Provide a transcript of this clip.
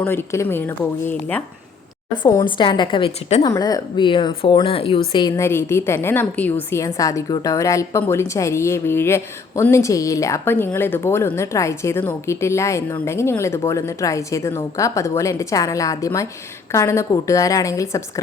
ഒരിക്കലും വീണ് പോവുകയില്ല. ഫോൺ സ്റ്റാൻഡൊക്കെ വെച്ചിട്ട് നമ്മൾ ഫോൺ യൂസ് ചെയ്യുന്ന രീതിയിൽ തന്നെ നമുക്ക് യൂസ് ചെയ്യാൻ സാധിക്കും കേട്ടോ. ഒരല്പം പോലും ചരിയെ വീഴ് ഒന്നും ചെയ്യില്ല. അപ്പോൾ നിങ്ങൾ ഇതുപോലൊന്ന് ട്രൈ ചെയ്ത് നോക്കിയിട്ടില്ല എന്നുണ്ടെങ്കിൽ നിങ്ങൾ ഇതുപോലൊന്ന് ട്രൈ ചെയ്ത് നോക്കുക. അപ്പോൾ അതുപോലെ എന്റെ ചാനൽ ആദ്യമായി കാണുന്ന കൂട്ടുകാരാണെങ്കിൽ സബ്സ്ക്രൈബ്.